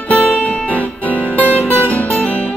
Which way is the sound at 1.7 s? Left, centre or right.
Left.